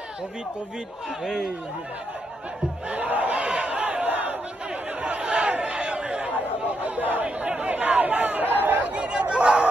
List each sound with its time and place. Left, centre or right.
2.9 s battle cry: right
5.0 s crowd: right
6.8 s chatter: right
7.3 s chatter: right
8.9 s chatter: right